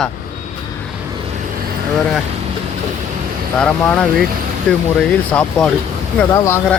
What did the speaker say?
பாருங்க, தரமான வீட்டு முறையில் சாப்பாடு இங்கே தான் வாங்குறேன்.